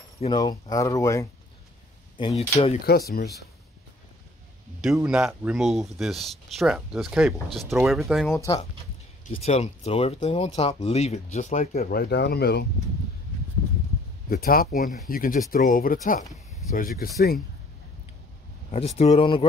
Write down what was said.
you know, out of the way. And you tell your customers, do not remove this strap, this cable. Just throw everything on top. Just tell them, throw everything on top, leave it just like that, right down the middle. The top one, you can just throw over the top. So as you can see, I just threw it on the ground.